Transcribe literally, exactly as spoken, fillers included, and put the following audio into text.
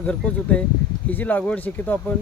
घरपोच होते. हिची लागवड शक्यतो आपण.